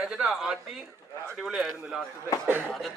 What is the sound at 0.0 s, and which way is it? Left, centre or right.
Speech, centre.